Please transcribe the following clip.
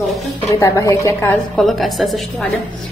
Aproveitar e varrer aqui a casa, colocar essas toalhas.